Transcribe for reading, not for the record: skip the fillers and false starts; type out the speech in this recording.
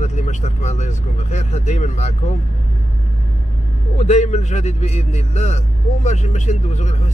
اللي ما اشترك معنا الله يجزيكم بخير، حنا دائما معكم ودائما الجديد بإذن الله، وماشي ندوزو غير.